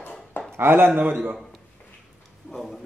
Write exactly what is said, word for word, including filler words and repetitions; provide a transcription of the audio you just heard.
Haalaan nama dhiba.